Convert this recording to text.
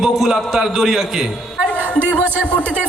বকুল আক্তার দরিয়াকে। 2 বছর পূর্তিতে।